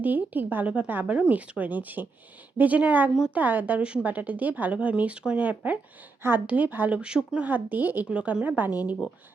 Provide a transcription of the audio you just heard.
দিয়ে ঠিক ভালোভাবে আবারও মিক্সড করে নিচ্ছি। ভেজে নেওয়ার আগ মুহূর্তে আদা রসুন বাটাটা দিয়ে ভালোভাবে মিক্সড করে নেওয়ার পর হাত ধুয়ে ভালো শুকনো হাত দিয়ে এগুলোকে আমরা বানিয়ে নিব।